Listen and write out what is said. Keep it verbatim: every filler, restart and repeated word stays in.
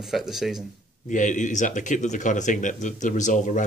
Affect the season. Yeah, is that the, the kind of thing that the, the resolve around?